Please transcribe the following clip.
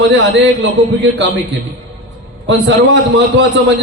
अनेक लोकोपयोगी कामे केली, पण सर्वात महत्वाचं म्हणजे.